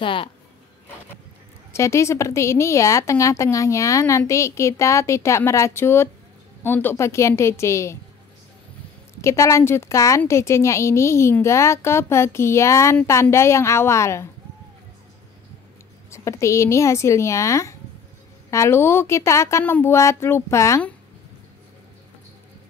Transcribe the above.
Jadi seperti ini ya, tengah-tengahnya nanti kita tidak merajut untuk bagian DC. Kita lanjutkan DC-nya ini hingga ke bagian tanda yang awal. Seperti ini hasilnya. Lalu kita akan membuat lubang.